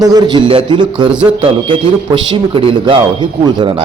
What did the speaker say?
नगर जिल्ह्यातील कर्जत तालुक्यातील पश्चिमेकडील गाव हे कुळधरण.